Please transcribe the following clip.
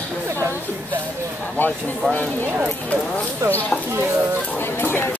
Watching Byron. So cute.